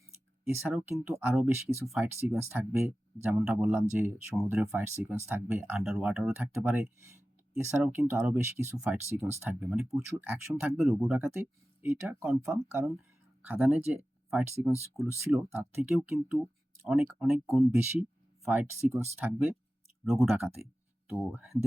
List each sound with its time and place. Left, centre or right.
0.4 s speech: centre
20.1 s speech: centre